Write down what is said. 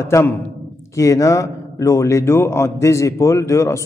Khatam ki ena lor ledo ant de zepol de Rasoul.